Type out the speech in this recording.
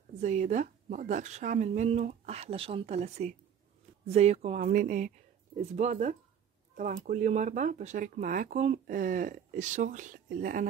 زي ده ما أقدرش اعمل منه أحلى شنطة لاسيه. ازيكم عاملين إيه الأسبوع ده؟ طبعا كل يوم أربع بشارك معاكم الشغل اللي أنا.